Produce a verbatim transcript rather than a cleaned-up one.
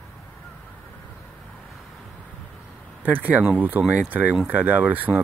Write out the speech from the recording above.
Perché hanno voluto mettere un cadavere su una